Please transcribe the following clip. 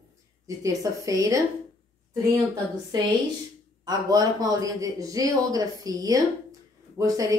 De terça-feira, 30/6, agora com a aulinha de geografia. Gostaria